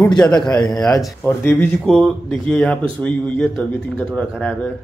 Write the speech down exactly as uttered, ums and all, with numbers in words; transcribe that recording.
Fruit ज़्यादा खाए हैं आज। और देवी जी को देखिए यहाँ पे सोई हुई है, तबीयत इनका थोड़ा ख़राब है।